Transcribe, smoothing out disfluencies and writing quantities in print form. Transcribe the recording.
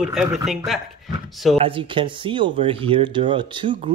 Put everything back. So as you can see over here, there are two